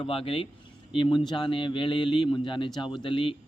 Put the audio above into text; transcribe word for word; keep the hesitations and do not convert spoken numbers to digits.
ಆಗಲಿ. ಈ ಮುಂಜಾನೆ ವೇಳೆಯಲ್ಲಿ, ಮುಂಜಾನೆ ಜಾವದಲ್ಲಿ.